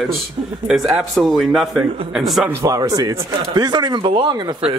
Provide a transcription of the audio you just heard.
Is absolutely nothing and sunflower seeds. These don't even belong in the fridge.